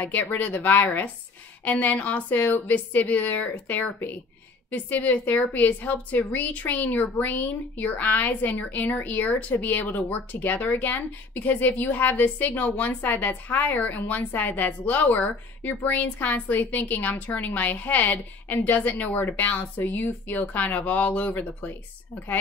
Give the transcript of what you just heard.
Get rid of the virus. And then also vestibular therapy. Vestibular therapy is help to retrain your brain, your eyes, and your inner ear to be able to work together again. Because if you have the signal one side that's higher and one side that's lower, your brain's constantly thinking I'm turning my head and doesn't know where to balance. So you feel kind of all over the place, okay?